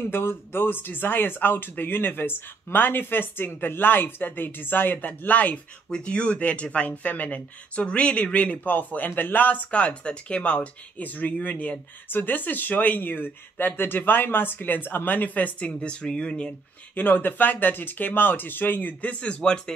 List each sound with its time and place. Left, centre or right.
0.1 s speech: left
5.9 s speech: centre
16.9 s speech: left; by 19.7 s centre